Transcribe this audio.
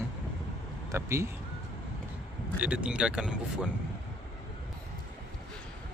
Tapi dia ada tinggalkan nombor phone.